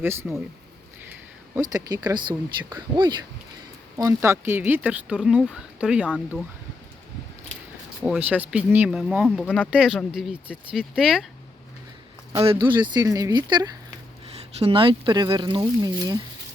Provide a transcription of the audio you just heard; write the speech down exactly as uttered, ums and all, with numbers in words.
Весною. Ось такий красунчик. Ой, он такий вітер штурнув троянду. Ой, зараз піднімемо, бо вона теж, он, дивіться, цвіте, але дуже сильний вітер, що навіть перевернув мені.